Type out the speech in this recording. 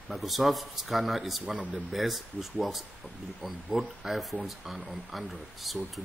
Microsoft Scanner is one of the best which works on both iPhones and on Android. So to